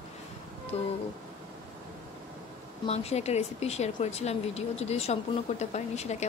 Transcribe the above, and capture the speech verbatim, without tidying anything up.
তো মাংসের একটা রেসিপি শেয়ার করেছিলাম ভিডিও, যদি সম্পূর্ণ করতে পারিনি সেটাকে।